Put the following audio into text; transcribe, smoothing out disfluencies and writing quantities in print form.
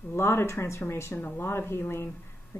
A lot of transformation, a lot of healing.